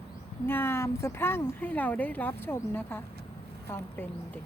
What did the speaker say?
งามสะพรั่งให้เราได้รับชมนะคะ ตอนเป็นเด็ก